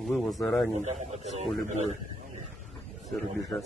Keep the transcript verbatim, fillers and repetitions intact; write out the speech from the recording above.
Вывоза раненых с поля боя, с рубежа.